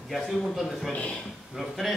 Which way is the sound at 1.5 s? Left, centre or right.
Centre.